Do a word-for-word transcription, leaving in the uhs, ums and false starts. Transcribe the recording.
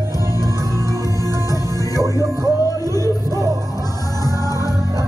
よいよさよいよさ。